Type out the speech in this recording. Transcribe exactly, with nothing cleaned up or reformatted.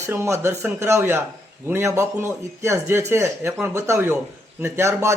આશ્રમમાં દર્શન કરાવ્યા, ગુણિયા બાપુનો ઇતિહાસ જે છે એ પણ બતાવ્યો અને ત્યારબાદ.